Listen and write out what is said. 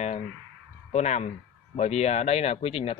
tôi làm, bởi vì đây là quy trình là.